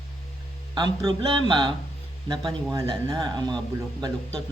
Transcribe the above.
Ang problema, napaniwala na ang mga baluktot.